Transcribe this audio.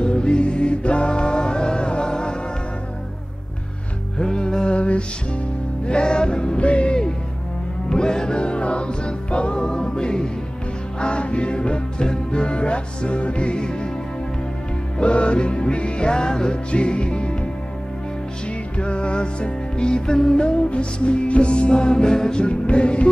Her love is heavenly. When her arms enfold me, I hear a tender rhapsody. But in reality, she doesn't even notice me. Just my imagination.